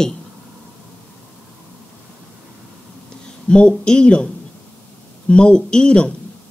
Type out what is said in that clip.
Moedim. Moedim.